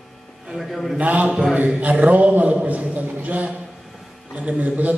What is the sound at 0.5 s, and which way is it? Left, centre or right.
Speech, centre.